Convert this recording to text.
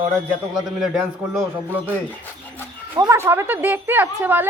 ওরা যতগুলাতে মিলে ড্যান্স করলো সবগুলোতে। ও মা, সবে তো দেখতে যাচ্ছে বলে।